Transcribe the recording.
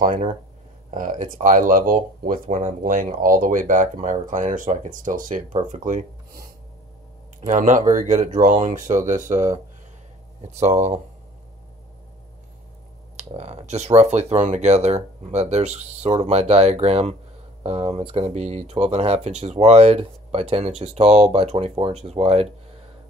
Recliner. It's eye level with when I'm laying all the way back in my recliner, so I can still see it perfectly. Now, I'm not very good at drawing, so this it's all just roughly thrown together, but there's sort of my diagram. It's going to be 12.5 inches wide by 10 inches tall by 24 inches wide.